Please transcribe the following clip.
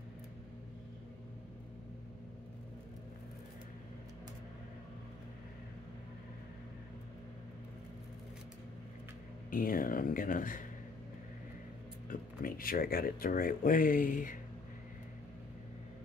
And I'm gonna make sure I got it the right way.